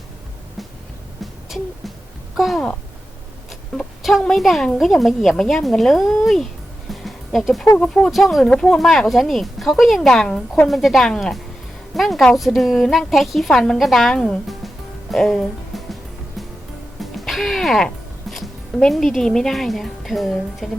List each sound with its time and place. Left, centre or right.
1.2 s a sound: centre
2.3 s speech: centre
3.8 s speech: centre
6.9 s music: centre
7.8 s speech: centre
15.1 s music: centre
17.0 s speech: centre